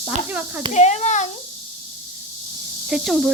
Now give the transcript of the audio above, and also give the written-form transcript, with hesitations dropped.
마지막 카드. 대망. 대충.